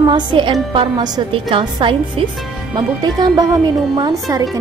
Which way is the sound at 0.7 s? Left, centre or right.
Right.